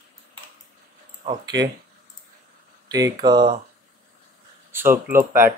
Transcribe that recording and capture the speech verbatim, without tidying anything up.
Okay, take a circular pattern.